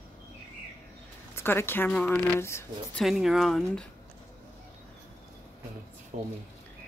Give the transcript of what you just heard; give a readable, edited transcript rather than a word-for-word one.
It's got a camera on it. It's turning around. Yeah, it's filming.